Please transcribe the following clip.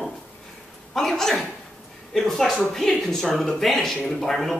On the other hand, it reflects repeated concern with the vanishing of environmental